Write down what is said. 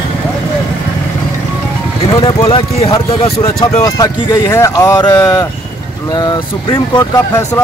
इन्होंने बोला कि हर जगह सुरक्षा व्यवस्था की गई है और सुप्रीम कोर्ट का फैसला।